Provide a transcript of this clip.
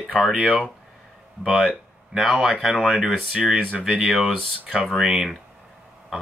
Cardio, but now I kind of want to do a series of videos covering